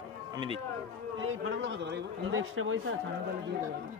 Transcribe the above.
আমি দিই। কিন্তু এক্সট্রা পয়সা আছে, আমি তাহলে দিয়ে দেবো।